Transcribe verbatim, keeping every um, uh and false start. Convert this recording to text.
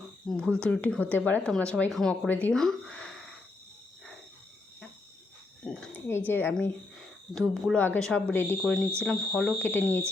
ভুল ত্রুটি হতে পারে, তোমরা সবাই ক্ষমা করে দিও। এই যে আমি ধূপগুলো আগে সব রেডি করে নিচ্ছিলাম, ফলও কেটে নিয়েছি।